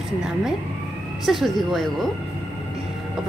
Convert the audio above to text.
Ξεκινάμε, σας οδηγώ εγώ.